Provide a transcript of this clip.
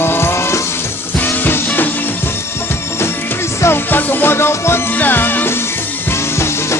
37 about the 101 now.